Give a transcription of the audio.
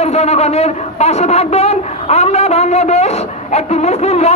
জনগণের পাশে থাকবেন। আমরা বাংলাদেশ একটি মুসলিম।